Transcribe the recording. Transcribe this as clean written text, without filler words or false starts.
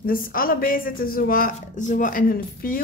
Dus allebei zitten zo wat in hun feel.